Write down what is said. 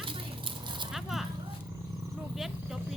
ฮะพ่อ ลูกเรียนจบปี